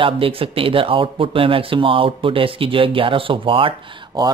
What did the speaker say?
आप देख सकते हैं इधर आउटपुट में मैक्सिमम आउटपुट है इसकी जो है 1100 वाट और।